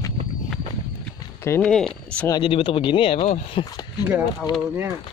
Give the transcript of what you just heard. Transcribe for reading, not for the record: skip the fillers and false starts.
Kayak ini sengaja dibentuk begini ya, Pak? Enggak, awalnya.